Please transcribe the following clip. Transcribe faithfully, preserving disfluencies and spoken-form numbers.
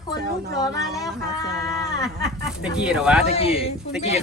คนรูปหล่อมาแล้วค่ะ ตะกี้เหรอวะตะกี้ตะกี้